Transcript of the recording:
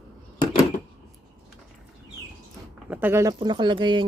Matagal na po nakalagay yan.